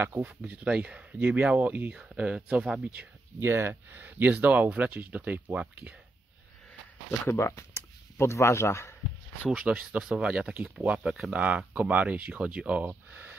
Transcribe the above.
Gdzie tutaj nie miało ich co wabić, nie zdołał wlecieć do tej pułapki. To chyba podważa słuszność stosowania takich pułapek na komary, jeśli chodzi o